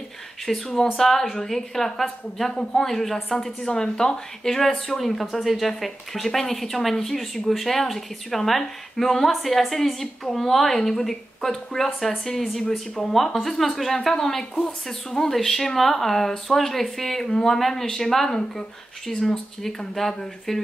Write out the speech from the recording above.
Je fais souvent ça, je réécris la phrase pour bien comprendre et je la synthétise en même temps et je la surligne, comme ça c'est déjà fait. J'ai pas une écriture magnifique, je suis gauchère, j'écris super mal, mais au moins c'est assez lisible pour moi et au niveau des codes couleurs c'est assez lisible aussi pour moi. Ensuite, moi ce que j'aime faire dans mes cours, c'est souvent des schémas, soit je les fais moi-même les schémas, donc j'utilise mon stylet comme d'hab, je fais le